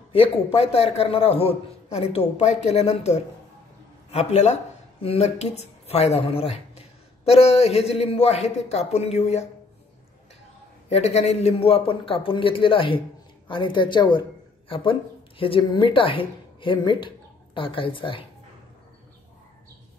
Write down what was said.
एक उपाय तयार करणार आहोत आणि तो उपाय केल्यानंतर आपल्याला नक्कीच फायदा होणार आहे. तर हे जे लिंबू आहे ते कापून घेऊया. या ठिकाणी लिंबू आपण कापून घेतलेला आहे आणि त्याच्यावर आपण हे जे मीठ आहे हे मीठ टाकायचं आहे.